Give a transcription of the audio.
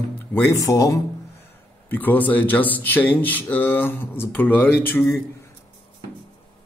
waveform because I just change the polarity.